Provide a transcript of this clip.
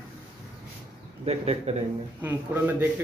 देख रेख करेंगे। पूरा मैं देख।